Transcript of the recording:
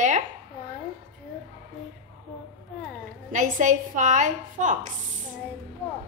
There? 1, 2, 3, 4, 5. Now you say five fox. 5 fox.